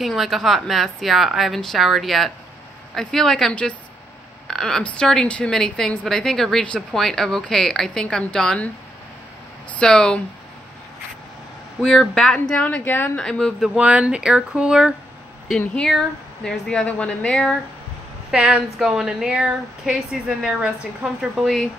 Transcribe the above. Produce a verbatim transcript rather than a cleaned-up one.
Like a hot mess. Yeah, I haven't showered yet. I feel like I'm just, I'm starting too many things, but I think I've reached the point of, okay, I think I'm done. So we are battened down again. I moved the one air cooler in here. There's the other one in there. Fans going in there. Casey's in there resting comfortably.